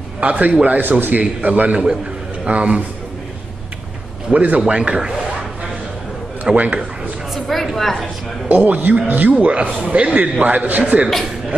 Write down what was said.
I'll tell you what I associate London with. What is a wanker? A wanker. It's a rude word. Oh, you were offended by that. She said,